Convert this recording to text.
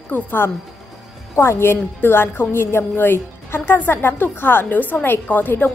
Cửu Phàm. Quả nhiên, Từ An không nhìn nhầm người, hắn căn dặn đám thuộc hạ nếu sau này có thấy Đông.